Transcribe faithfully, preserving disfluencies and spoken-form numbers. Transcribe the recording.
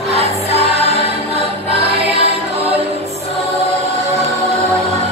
At saan magbayan o lungsod.